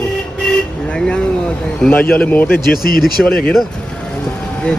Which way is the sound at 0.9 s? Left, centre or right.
Centre.